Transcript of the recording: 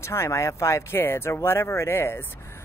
Time. I have 5 kids or whatever it is.